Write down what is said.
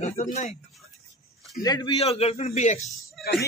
नाही. Let be your girlfriend be ex.